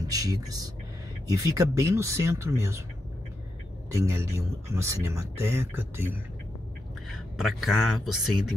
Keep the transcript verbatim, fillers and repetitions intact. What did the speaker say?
Antigas. E fica bem no centro mesmo. Tem ali uma cinemateca, tem... Pra cá você entra em